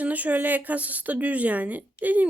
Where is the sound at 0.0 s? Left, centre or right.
Right.